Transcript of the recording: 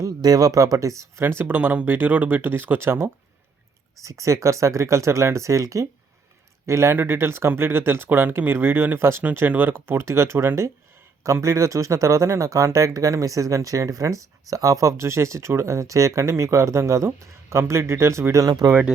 దేవా properties. Friends, ఇప్పుడు మనం BT road bit తీసుకొచ్చాము. 6 acres agriculture land సేల్కి. ఈ ల్యాండ్ డీటెయిల్స్ కంప్లీట్గా తెలుసుకోవడానికి మీరు వీడియోని ఫస్ట్ నుంచి ఎండ్ వరకు పూర్తిగా చూడండి. కంప్లీట్గా చూసిన తర్వాతనే నా కాంటాక్ట్ కానీ మెసేజ్ కానీ చేయండి friends. Of of చూసేసి చేయకండి, మీకు అర్థం కాదు. కంప్లీట్ డీటెయిల్స్ వీడియోలో ప్రొవైడ్.